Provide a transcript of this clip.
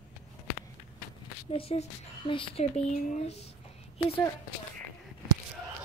This is Mr. Beans. He's a.